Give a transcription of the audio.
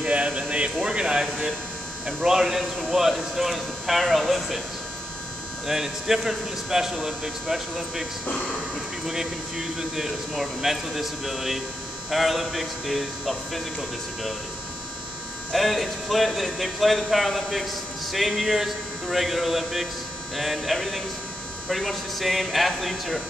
Have, and they organized it and brought it into what is known as the Paralympics. And it's different from the Special Olympics. Special Olympics, which people get confused with it, is more of a mental disability. Paralympics is a physical disability. And they play the Paralympics the same year as the regular Olympics, and everything's pretty much the same. Athletes are